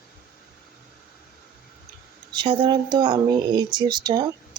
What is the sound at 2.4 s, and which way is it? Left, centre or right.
Speech, centre.